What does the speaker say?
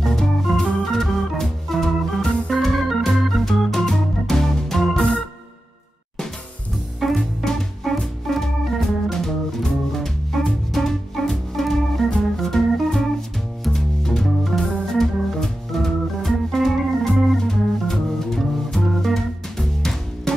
(no speech)